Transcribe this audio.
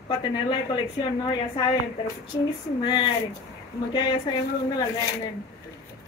Para tenerla de colección, ¿no? Ya saben, pero que chingue su madre. Como que ya sabemos dónde las venden.